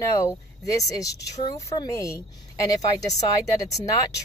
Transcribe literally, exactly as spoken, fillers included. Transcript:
Know this is true for me. And if I decide that it's not